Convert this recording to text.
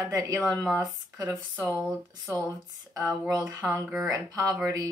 That Elon Musk could have solved world hunger and poverty.